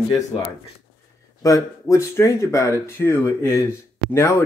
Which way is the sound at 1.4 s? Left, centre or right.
Left.